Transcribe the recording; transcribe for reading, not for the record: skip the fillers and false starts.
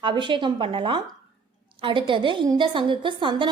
அபிஷேகம் பண்ணலாம். அடுத்தது இந்த சங்குக்கு சந்தன.